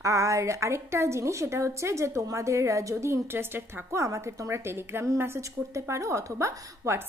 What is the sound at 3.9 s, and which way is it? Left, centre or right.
Speech, right.